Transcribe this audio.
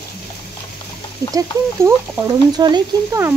এটা কিন্তু গরম জলে কিন্তু।